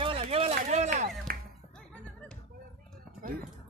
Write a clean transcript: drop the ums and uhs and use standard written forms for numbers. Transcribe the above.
Llévala, llévala, llévala.